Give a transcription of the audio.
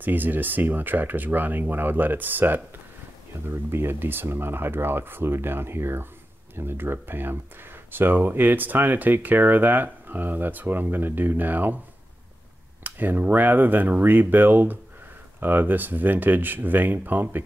It's easy to see when the tractor's running. When I would let it set, there would be a decent amount of hydraulic fluid down here in the drip pan. So it's time to take care of that. That's what I'm going to do now. And rather than rebuild this vintage vane pump,